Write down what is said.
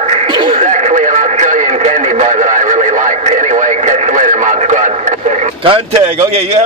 It was actually an Australian candy bar that I really liked. Anyway, catch you later, Mod Squad. Contact. Okay, you have.